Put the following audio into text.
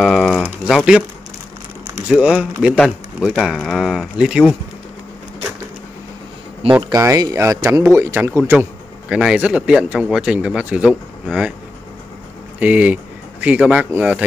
Giao tiếp giữa biến tần với cả lithium. Một cái chắn bụi, chắn côn trùng. Cái này rất là tiện trong quá trình các bác sử dụng. Đấy. Thì khi các bác thấy.